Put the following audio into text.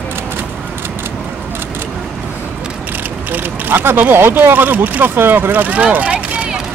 아까 너무 어두워가지고 못 찍었어요. 그래가지고.